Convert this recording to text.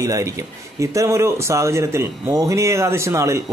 ായിരിക്കും. ഇത്തരമൊരു സാഹചര്യത്തിൽ മോഹിനി ഏകാദശി നാളിൽ.